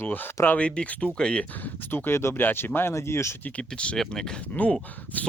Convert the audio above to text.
Правий бік стукає, стукає добряче. Маю надію, що тільки підшипник. Ну, в